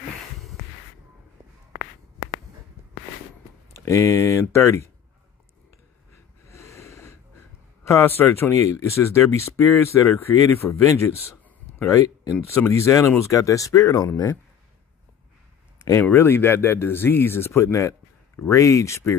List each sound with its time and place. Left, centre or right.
3.7 s speech: left
6.4 s snort: left
7.8 s speech: left
16.1 s speech: left